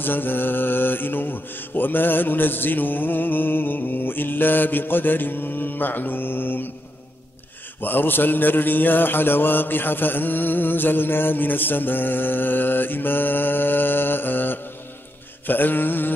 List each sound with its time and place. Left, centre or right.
0.0 s mantra: left
7.8 s mantra: left